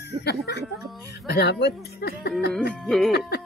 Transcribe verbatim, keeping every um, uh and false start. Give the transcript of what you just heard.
Malapot. Mm.